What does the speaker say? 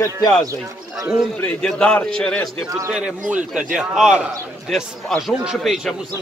Încetează-i, umple-i de dar ceresc, de putere multă, de har, ajung și pe aici, nu sunt.